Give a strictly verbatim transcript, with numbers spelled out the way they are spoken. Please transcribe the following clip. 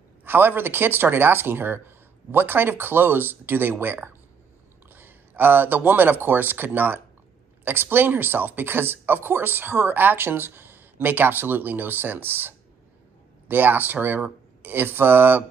However, the kid started asking her, what kind of clothes do they wear? Uh, the woman, of course, could not explain herself because, of course, her actions make absolutely no sense. They asked her if, uh,